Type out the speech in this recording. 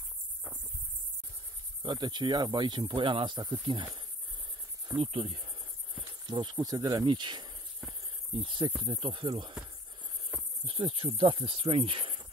Uite ce iarbă aici în poiana asta cât tine. Fluturi, broscuțe de alea mici, insecte de tot felul. Este ciudat de strange.